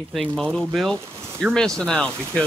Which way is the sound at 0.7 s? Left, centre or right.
Centre.